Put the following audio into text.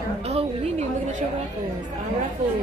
Oh, you ain't even looking at your raffles. Our raffles.